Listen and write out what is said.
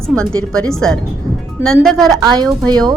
मंदिर परिसर, नंदघर आयो भयो.